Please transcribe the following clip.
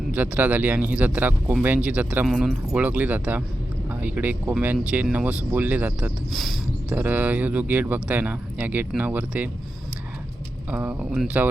जत्रा झाली आणि ही जत्रा कोंब्यांची जत्रा म्हणून ओळखली जाता. इकडे कोंब्यांचे नवस बोलले जातात. तर हे जो गेट बघताय ना, या गेटनं वरते उंचावर.